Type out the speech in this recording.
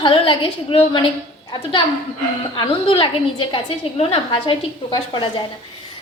ভালো লাগে সেগুলো, মানে এতটা আনন্দ লাগে নিজের কাছে, সেগুলো না ভাষায় ঠিক প্রকাশ করা যায় না।